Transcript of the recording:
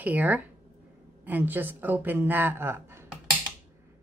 Here and just open that up.